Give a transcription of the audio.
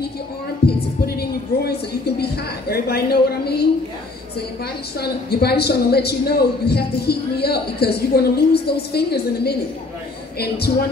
Your armpits and put it in your groin so you can be hot. Everybody know what I mean? So your body's trying to let you know you have to heat me up because you're going to lose those fingers in a minute. And to